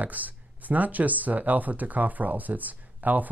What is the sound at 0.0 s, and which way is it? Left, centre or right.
Speech, right.